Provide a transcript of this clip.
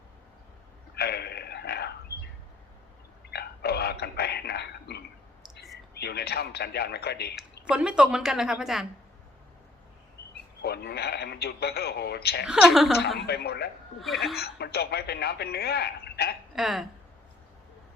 เออ ก็ว่ากันไปนะ อยู่ในถ้ำสัญญาณไม่ค่อยดี ฝนไม่ตกเหมือนกันเหรอคะพระอาจารย์ ฝนให้มันหยุดบ้างโอ้โหแฉะฉ่ำไปหมดแล้ว มันตกไม่เป็นน้ำเป็นเนื้อนะ เออ